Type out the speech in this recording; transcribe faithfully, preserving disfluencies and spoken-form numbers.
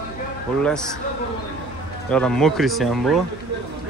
Xullas, bu yoqda mokrisi ham bu.